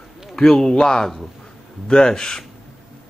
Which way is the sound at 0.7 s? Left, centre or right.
Left.